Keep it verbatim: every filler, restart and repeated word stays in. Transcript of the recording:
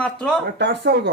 মাত্র টার্সাল।